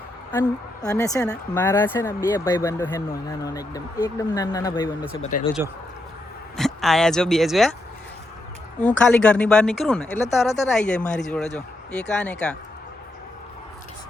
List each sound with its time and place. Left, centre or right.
0.3 s a woman's voice: centre
6.6 s speech: centre
8.8 s speech: centre